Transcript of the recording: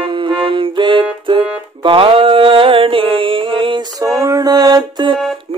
अमृत बाणी सुनत।